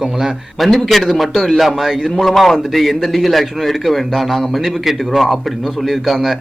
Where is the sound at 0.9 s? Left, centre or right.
Centre.